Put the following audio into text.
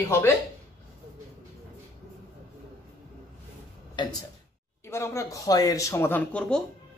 হবে অ্যান্সার। এবার আমরা ঘয়ের সমাধান করব।